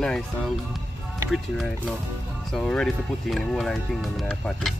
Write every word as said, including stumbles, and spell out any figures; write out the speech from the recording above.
Nice and pretty right now. So we're ready to put in the whole thing in the pot. You